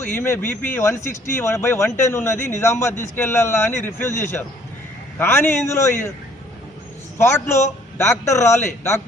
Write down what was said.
ఈమె BP 160/110 ఉన్నది, నిజామాబాద్ తీసుకెళ్లాలా అని రిఫ్యూజ్ చేశారు. కానీ ఇందులో స్పాట్లో డాక్టర్ రాలే. డాక్టర్.